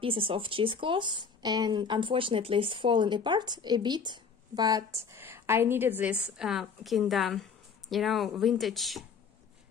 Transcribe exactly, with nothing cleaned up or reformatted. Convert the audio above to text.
Pieces of cheesecloth, and unfortunately it's falling apart a bit, but I needed this uh, kinda, you know, vintage.